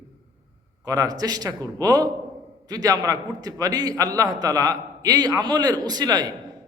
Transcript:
করার চেষ্টা করব। যদি আমরা করতে পারি, আল্লাহ তাআলা এই আমলের উসিলায়।